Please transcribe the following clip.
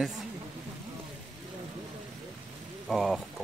Ach.